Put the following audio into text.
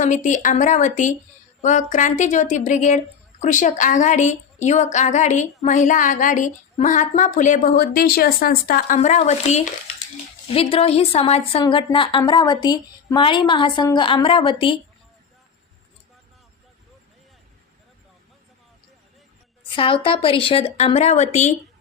समिती अमरावती व क्रांतीज्योती ब्रिगेड, कृषक आघाडी, युवक आघाडी, महिला आघाडी, महात्मा फुले बहुउद्देशीय संस्था अमरावती, विद्रोही समाज संघटना अमरावती, माळी महासंघ अमरावती, सावता परिषद अमरावती.